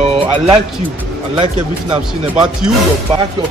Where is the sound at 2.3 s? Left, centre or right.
Centre.